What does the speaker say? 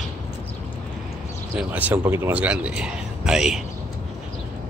Va a ser un poquito más grande. Ahí.